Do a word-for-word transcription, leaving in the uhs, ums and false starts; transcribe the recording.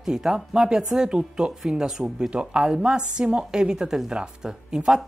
Partita, ma piazzate tutto fin da subito, al massimo evitate il draft. Infatti